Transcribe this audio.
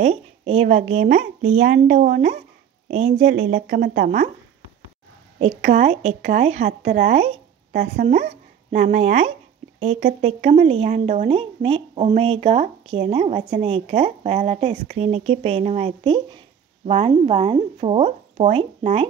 ඒ වගේම ලියන්න ඕන ඒන්ජල් ඉලක්කම තමා 114.9යි. ඒකත් එක්කම ලියන්න ඕනේ මේ ඔමේගා කියන වචන එක. ඔයාලට ස්ක්‍රීන් එකේ පේනවා ඇති 114.9.